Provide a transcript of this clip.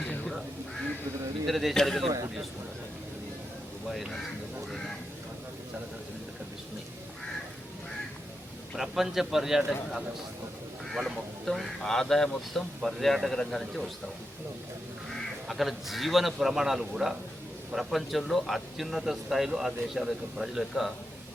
కూడా ఇతర దేశాలకు వెళ్ళి ఇంపోర్ట్ చేసుకుంటారు. ఇది దుబాయ్ అయినా, సింగపూర్ అయినా, చాలా చాలా చిన్న చిన్న కంట్రీస్ ఉన్నాయి. ప్రపంచ పర్యాటక ఆకర్షిస్తారు. వాళ్ళ మొత్తం ఆదాయం మొత్తం పర్యాటక రంగం నుంచి వస్తూ ఉంది. అక్కడ జీవన ప్రమాణాలు కూడా ప్రపంచంలో అత్యున్నత స్థాయిలో ఆ దేశాల యొక్క ప్రజల యొక్క.